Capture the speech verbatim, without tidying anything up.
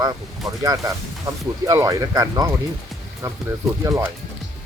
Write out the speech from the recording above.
ว่าผมขออนุญาตแบบทำสูตรที่อร่อยแล้วกันเนาะวันนี้นำเสนอสูตรที่อร่อย